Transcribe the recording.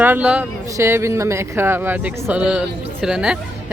Kararla şeye binmemeye karar verdik, sarı bir trene.